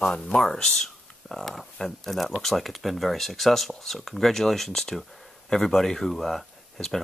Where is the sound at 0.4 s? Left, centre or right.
Centre.